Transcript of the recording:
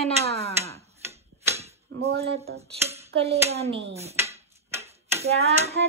ना बोले तो छिपकली रानी क्या है।